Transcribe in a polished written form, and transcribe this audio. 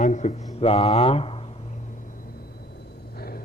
การศึกษา